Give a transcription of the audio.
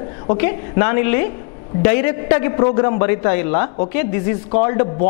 Okay, ನಾನಿಲ್ಲಿ ಡೈರೆಕ್ಟಾಗಿ program ಬರಿತಾ ಇಲ್ಲ. Okay, this is called.